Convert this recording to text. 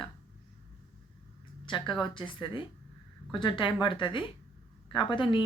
చక్కగా వచ్చేస్తుంది. కొంచెం టైం పడుతుంది, కాకపోతే.